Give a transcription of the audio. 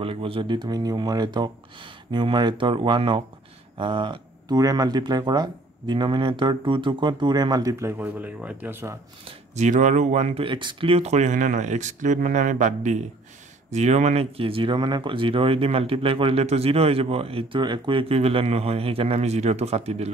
লাগিব। যদি তুমি নিউমাৰেটৰ ওৱানক টুৰে মাল্টিপ্লাই কৰা, ডিনমিনেটৰ টুটোকো টুৰে মাল্টিপ্লাই কৰিব লাগিব। এতিয়া চোৱা, জিৰ' আৰু ওৱানটো এক্সক্লিউড কৰি, হয়নে নহয়? এক্সক্লিউড মানে আমি বাদ দি। জিৰ' মানে কি? জিৰ' মানে জিৰ'দি মাল্টিপ্লাই কৰিলেতো জিৰ' হৈ যাব। এইটো একো ইকুইভেলেণ্ট নহয়, সেইকাৰণে আমি জিৰ'টো কাটি দিলোঁ।